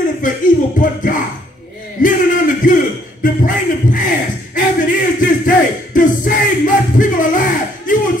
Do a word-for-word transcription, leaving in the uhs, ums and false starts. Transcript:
It for evil, but God meant it unto good, to bring to pass as it is this day, to save much people alive. You will.